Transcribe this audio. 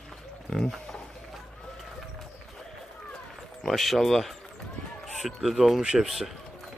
Hı? Maşallah. Sütle dolmuş hepsi.